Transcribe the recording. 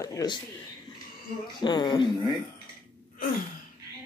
Just Right?